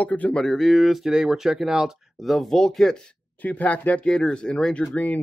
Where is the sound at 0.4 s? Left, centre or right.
Centre.